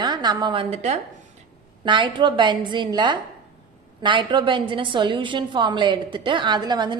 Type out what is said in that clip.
நம்ம வந்துட்டு நைட்ரோபென்சீனை சொல்யூஷன் ஃபார்மில் எடுத்துட்டு அதில் வந்து